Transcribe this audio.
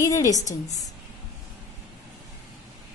The distance.